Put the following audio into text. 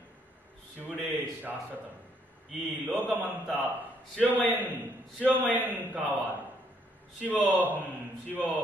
శివుడే శాశ్వతం. ఈ లోకమంతా శివమయం శివమయం కావాలి. శివోహం శివోహం.